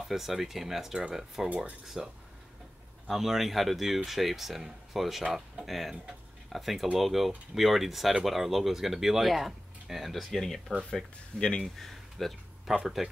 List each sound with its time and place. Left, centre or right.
0.1 s speech: centre; by 11.6 s left
11.6 s speech: centre